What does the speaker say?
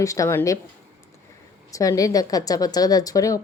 ఇష్టం అండి. చూడండి, కచ్చపచ్చగా దంచుకొని.